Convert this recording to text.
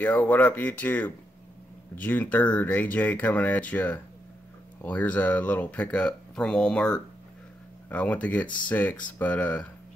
Yo, what up, YouTube? June 3rd, AJ coming at you. Well, here's a little pickup from Walmart. I went to get six, but